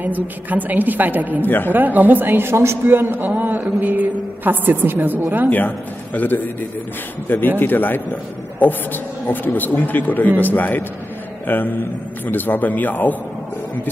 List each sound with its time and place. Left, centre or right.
0.0 s a woman's voice: right
1.4 s a man's voice: left
1.7 s a woman's voice: right
2.8 s a woman's voice: right
5.5 s a man's voice: left